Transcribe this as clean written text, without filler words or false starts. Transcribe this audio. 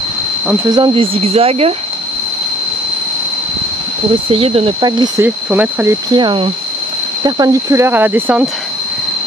En faisant des zigzags pour essayer de ne pas glisser. Il faut mettre les pieds en perpendiculaire à la descente.